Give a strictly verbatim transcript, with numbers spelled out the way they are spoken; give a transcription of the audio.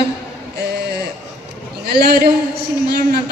നിങ്ങളെല്ലാവരും സിനിമ കാണണം.